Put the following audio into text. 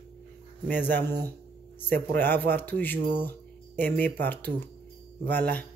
Mes amours, c'est pour avoir toujours aimé partout. Voilà.